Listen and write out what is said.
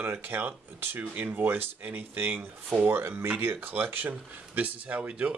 An account to invoice anything for immediate collection. This is how we do it.